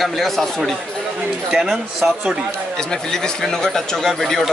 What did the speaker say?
मिलेगा 700D। Canon 700D। इसमें flip screen होगा, टच होगा, वीडियो।